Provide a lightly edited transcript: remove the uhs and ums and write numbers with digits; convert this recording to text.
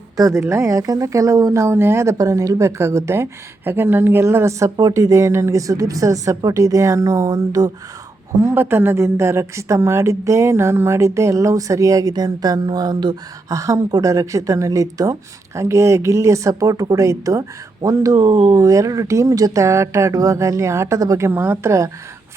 ಇರ್ತದಿಲ್ಲ. ಯಾಕೆಂದರೆ ಕೆಲವು ನಾವು ನ್ಯಾಯದ ಪರ ನಿಲ್ಲಬೇಕಾಗುತ್ತೆ. ಯಾಕೆಂದ್ರೆ ನನಗೆಲ್ಲರ ಸಪೋರ್ಟ್ ಇದೆ, ನನಗೆ ಸುದೀಪ್ ಸರ್ ಸಪೋರ್ಟ್ ಇದೆ ಅನ್ನೋ ಒಂದು ಹುಂಬತನದಿಂದ ರಕ್ಷಿತ ಮಾಡಿದ್ದೇ, ನಾನು ಮಾಡಿದ್ದೇ ಎಲ್ಲವೂ ಸರಿಯಾಗಿದೆ ಅಂತ ಅನ್ನುವ ಒಂದು ಅಹಂ ಕೂಡ ರಕ್ಷಿತನಲ್ಲಿತ್ತು. ಹಾಗೆ ಗಿಲ್ಲಿಯ ಸಪೋರ್ಟು ಕೂಡ ಇತ್ತು. ಒಂದು ಎರಡು ಟೀಮ್ ಜೊತೆ ಆಟ ಆಡುವಾಗ ಅಲ್ಲಿ ಆಟದ ಬಗ್ಗೆ ಮಾತ್ರ.